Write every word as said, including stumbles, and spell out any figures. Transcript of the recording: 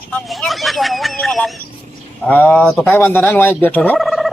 હા, તો કાંઈ વાંધો નહીં, હું અહીં જ બેઠો છું.